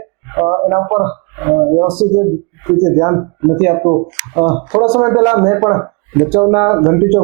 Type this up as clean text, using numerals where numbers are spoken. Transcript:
એના પર વ્યવસ્થિત રીતે ધ્યાન નથી આપતું. થોડા સમય પહેલા મેં પણ ભચાઉના ઘંટી ચોક.